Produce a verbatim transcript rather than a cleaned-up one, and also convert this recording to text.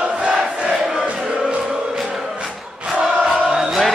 And ladies